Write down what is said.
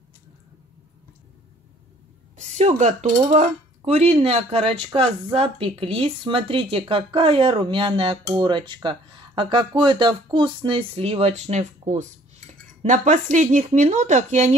Все готово. Куриные окорочка запеклись. Смотрите, какая румяная корочка. А какой это вкусный сливочный вкус. На последних минутах я